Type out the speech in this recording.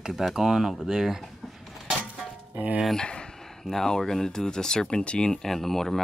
Get back on over there. And now we're gonna do the serpentine and the motor mount.